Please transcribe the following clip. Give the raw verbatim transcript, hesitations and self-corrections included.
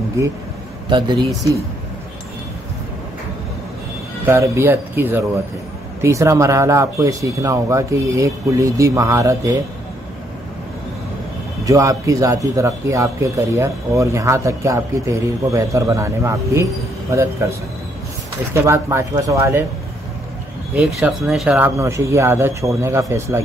की तदरीसी तरबियत की ज़रूरत है। तीसरा मरहला, आपको ये सीखना होगा कि ये एक कलीदी महारत है जो आपकी ज़ाती तरक्की, आपके करियर और यहाँ तक कि आपकी तहरीर को बेहतर बनाने में आपकी मदद कर सकती है। इसके बाद पाँचवा सवाल है, एक शख्स ने शराब नोशी की आदत छोड़ने का फ़ैसला।